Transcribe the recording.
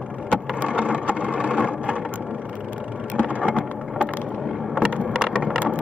(no speech)